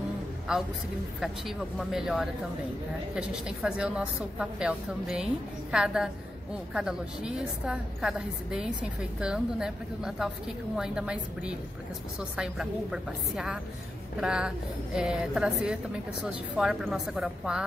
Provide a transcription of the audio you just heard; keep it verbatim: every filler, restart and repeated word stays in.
Algo significativo, alguma melhora também, né? Que a gente tem que fazer o nosso papel também, cada, um, cada lojista, cada residência enfeitando, né, para que o Natal fique com ainda mais brilho, para que as pessoas saiam para a rua, para passear, para é, trazer também pessoas de fora para a nossa Guarapuava.